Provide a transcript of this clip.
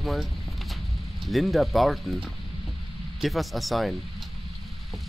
Mal. Linda Barton. Give us a sign.